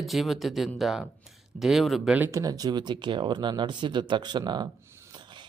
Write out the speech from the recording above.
ಜೀವಿತದಿಂದ ದೇವರು ಬೆಳಕಿನ ಜೀವಿತಕ್ಕೆ ಅವ್ರನ್ನ ನಡೆಸಿದ ತಕ್ಷಣ.